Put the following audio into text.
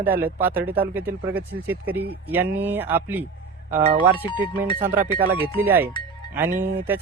आले. पाथर्डी तालुक्यातील प्रगतशील शेतकरी यांनी आपली वार्षिक ट्रीटमेंट संत्रा पिकाला घेतलेली आहे आणि त्याच्या.